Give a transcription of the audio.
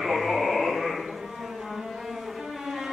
L'onore.